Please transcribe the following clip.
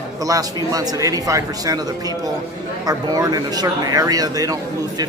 The last few months that 85% of the people are born in a certain area. They don't move